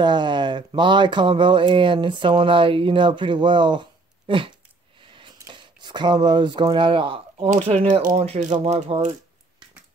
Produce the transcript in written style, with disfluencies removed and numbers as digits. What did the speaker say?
My combo and someone I you know pretty well. This combo is going out of alternate launches on my part.